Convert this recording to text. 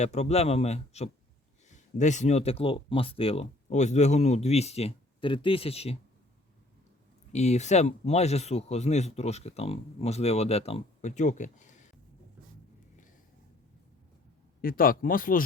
Проблемами, щоб десь з нього текло мастило. Ось двигуну 203 тисячі. І все майже сухо. Знизу трошки там, можливо, де там потьоки. І так, масло.